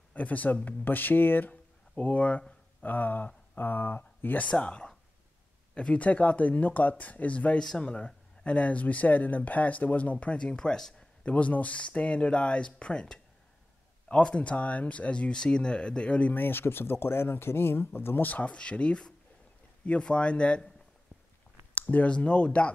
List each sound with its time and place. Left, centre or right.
0.1 s speech: left
2.0 s speech: left
4.4 s speech: left
7.5 s speech: centre; by 10.1 s left
10.2 s speech: left
11.2 s speech: left
16.4 s speech: left
18.3 s speech: left
21.7 s a sound: left
22.1 s speech: left